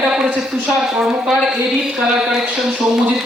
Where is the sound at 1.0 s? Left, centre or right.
Centre.